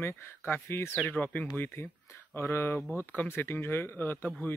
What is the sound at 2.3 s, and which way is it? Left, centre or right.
Speech, left.